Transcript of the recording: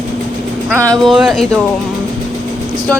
ಇದು. ಸ್ಟೋನ್.